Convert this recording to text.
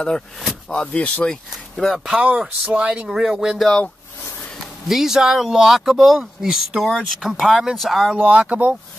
Obviously. You have a power sliding rear window. These are lockable. These storage compartments are lockable.